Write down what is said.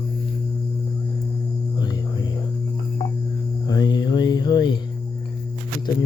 Hoy, hoy. Hoy, hoy, hoy. Kita niyo.